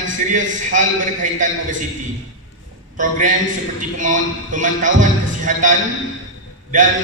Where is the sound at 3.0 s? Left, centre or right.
Right.